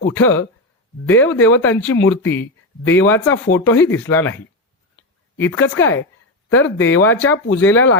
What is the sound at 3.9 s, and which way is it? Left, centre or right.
Speech, centre.